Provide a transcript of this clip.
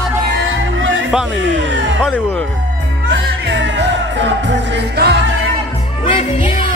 Family Hollywood.